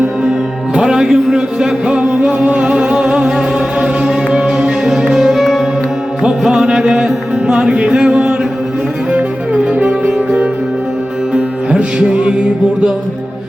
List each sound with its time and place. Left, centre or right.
0.7 s music: centre